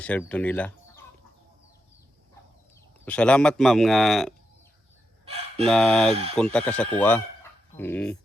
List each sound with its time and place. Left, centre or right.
0.0 s speech: centre
3.0 s a man's voice: centre
5.2 s chicken: centre
5.6 s a man's voice: centre